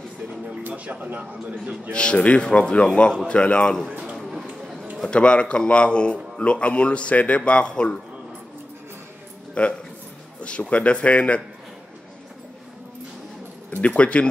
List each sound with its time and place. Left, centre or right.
0.7 s a man's voice: right
1.9 s a man's voice: centre
5.1 s a man's voice: left
9.6 s a man's voice: left
13.7 s speech: left